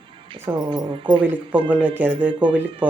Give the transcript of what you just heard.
So கோவிலுக்கு பொங்கல் வைக்கிறது, கோவிலுக்கு.